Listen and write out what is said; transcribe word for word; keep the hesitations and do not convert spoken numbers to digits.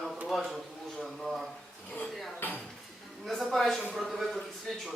Провадження, тому вже на Які матеріали? Не заперечуємо проти викликів слідчого.